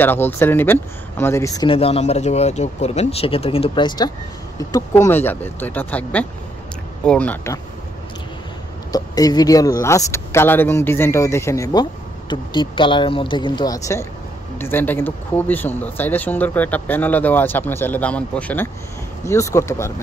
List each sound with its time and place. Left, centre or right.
0.0 s speech: centre
8.9 s speech: centre